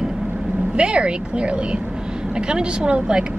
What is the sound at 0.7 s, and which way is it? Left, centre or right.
A woman's voice, right.